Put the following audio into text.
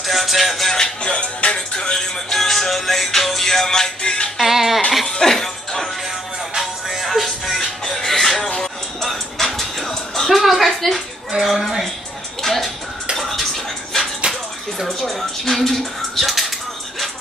Down to Atlanta, yeah. In the cut in Medusa, Lego, yeah, I might be. Come on, Kirsten. Hey, Yep. It's a recorder. Mm-hmm.